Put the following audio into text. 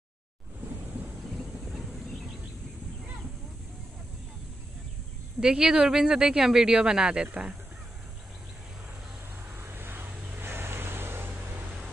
देखिए दूरबीन से देखिए, हम वीडियो बना देता है।